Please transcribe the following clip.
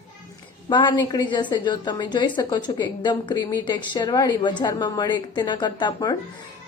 બહાર નીકળી જશે. જો તમે જોઈ શકો છો કે એકદમ ક્રીમી ટેક્સચરવાળી, બજારમાં મળે તેના કરતાં પણ.